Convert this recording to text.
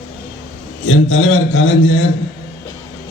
என் தலைவர் கலைஞர்.